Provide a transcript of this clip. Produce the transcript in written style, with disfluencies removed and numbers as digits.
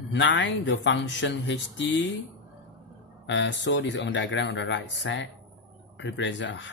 9, the function HT. So this on diagram on the right side represent a